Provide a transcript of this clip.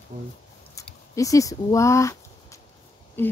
This is uwa.